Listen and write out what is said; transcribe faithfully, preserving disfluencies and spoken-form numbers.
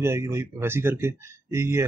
जाएगी, वही वैसी करके ये।